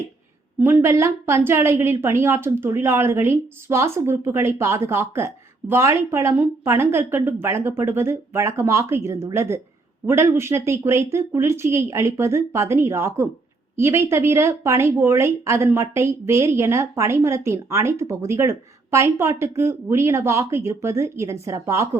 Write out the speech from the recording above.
முன்பெல்லாம் பஞ்சாலைகளில் பணியாற்றும் தொழிலாளர்களின் சுவாச உறுப்புகளை பாதுகாக்க வாழைப்பழமும் பனங்கற்கண்டும் வழங்கப்படுவது வழக்கமாக இருந்துள்ளது. உடல் உஷ்ணத்தை குறைத்து குளிர்ச்சியை அளிப்பது பதநீராகும். இவை தவிர பனை ஓலை, அதன் மட்டை, வேர் என பனைமரத்தின் அனைத்து பகுதிகளும் பயன்பாட்டுக்கு உரியனவாக இருப்பது இதன் சிறப்பாகும்.